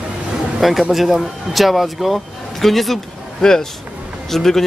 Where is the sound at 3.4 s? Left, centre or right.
Centre.